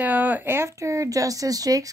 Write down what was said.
So after Justice Jakes